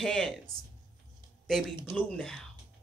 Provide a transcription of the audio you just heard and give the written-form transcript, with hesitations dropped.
Hands, they be blue now.